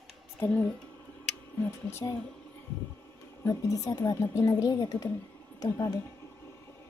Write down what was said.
Остальную не отключаю. Вот 50 ватт, но при нагреве тут он потом падает.